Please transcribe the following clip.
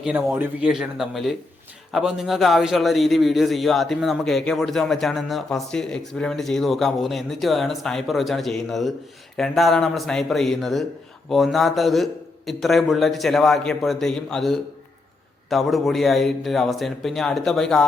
മോഡിഫിക്കേഷനും തമ്മിൽ. അപ്പോൾ നിങ്ങൾക്ക് ആവശ്യമുള്ള രീതി വീഡിയോസ് ചെയ്യുക. ആദ്യമേ നമുക്ക് AK-47 വെച്ചാണ് ഇന്ന് ഫസ്റ്റ് എക്സ്പെരിമെൻറ്റ് ചെയ്ത് നോക്കാൻ പോകുന്നത്. എന്നിട്ടാണ് സ്നൈപ്പർ വെച്ചാണ് ചെയ്യുന്നത്. രണ്ടാമതാണ് നമ്മൾ സ്നൈപ്പർ ചെയ്യുന്നത്. അപ്പോൾ ഒന്നാമത്തത് ഇത്രയും ബുള്ളറ്റ് ചിലവാക്കിയപ്പോഴത്തേക്കും അത് തവിട് പൊടിയായിട്ടൊരു അവസ്ഥയാണ്. പിന്നെ അടുത്ത ബൈക്ക്.